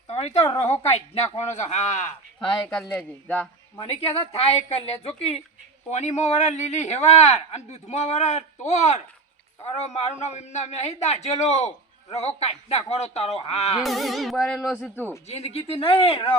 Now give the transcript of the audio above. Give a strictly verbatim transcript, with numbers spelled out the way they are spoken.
તારી તો રહો કાઢ નાખવાનો છે. હા. હા, એ કરી લેજે, જા. મને કે થાય એ કરી લે. જો કે પોનીમાં વરા લીલી હેવાર અને દૂધમાં વરા તોર. તારો મારું નામ એમના મેં અહીં દાજેલો રહો કાઢ નાખવાનો તારો. હા. જિંદગી બરેલો છે તું. જિંદગીથી નહીં.